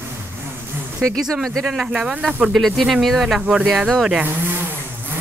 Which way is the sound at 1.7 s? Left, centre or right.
Centre.